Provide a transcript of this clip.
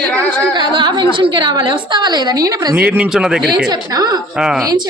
Pension కాదు, ఆ pension కి రావాలి. వస్తావా లేదా? నేనే మీరు నించున్న దగ్గరికి. నేను.